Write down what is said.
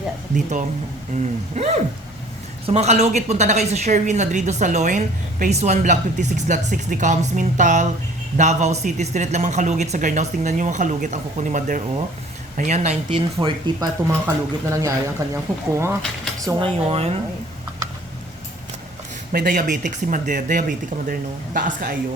Dito. So mga kalugit, punta na kayo sa Sherwin Ladrido Salon, Phase 1, Block 56, Lot 6, The Calms Mintal, Davao City Street lang mga kalugit sa Garnaus. Tingnan niyo mga kalugit ang kuko ni Mother, oh. Ayan, 1940 pa ito mga kalugit na nangyari ang kanyang kuko. So ngayon, may diabetic si Mother. Diabetic ka, Mother, no? Taas ka ayo.